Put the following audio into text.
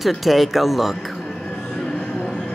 To take a look.